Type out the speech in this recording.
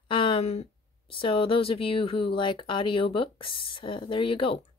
So those of you who like audiobooks, there you go.